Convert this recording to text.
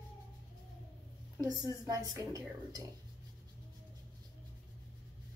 This is my skincare routine.